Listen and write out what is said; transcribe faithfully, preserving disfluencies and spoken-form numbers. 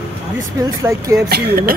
This feels like K F C, you know.